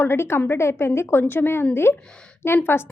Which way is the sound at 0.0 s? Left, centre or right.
Left.